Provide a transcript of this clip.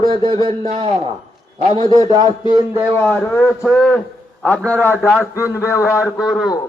দেবেন না। আমাদের ডাস্টবিন দেওয়া রয়েছে, আপনারা ডাস্টবিন ব্যবহার করুন।